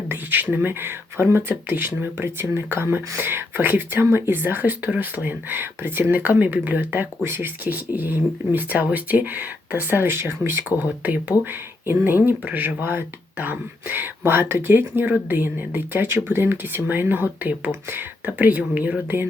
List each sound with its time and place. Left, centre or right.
0.1 s speech: right